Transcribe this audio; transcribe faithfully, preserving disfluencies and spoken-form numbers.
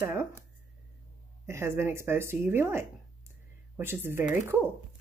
So it has been exposed to U V light, which is very cool.